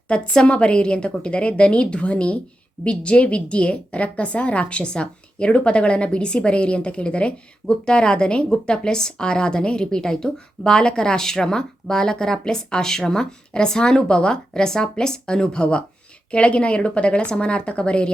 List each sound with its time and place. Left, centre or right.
0.1 s a woman's voice: left